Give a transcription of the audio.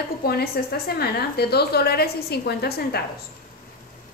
Cupones esta semana de $2.50.